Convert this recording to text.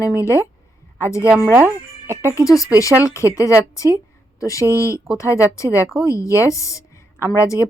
মিলে আজকে আমরা একটা কিছু স্পেশাল খেতে যাচ্ছি। তো সেই কোথায় যাচ্ছি দেখো, ইয়েস, আমরা আজকে।